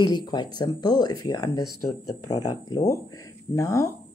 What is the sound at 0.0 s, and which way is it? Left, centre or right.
Speech, centre.